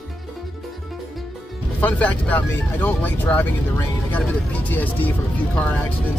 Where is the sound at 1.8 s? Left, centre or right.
Centre.